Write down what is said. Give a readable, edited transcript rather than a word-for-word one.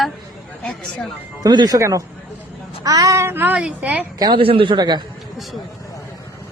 100। তুমি 200 কেন? আর মামা দিছে। কেন দিয়েছেন 200 টাকা? খুশি।